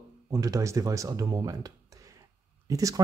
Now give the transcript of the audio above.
on the Dice device at the moment. It is quite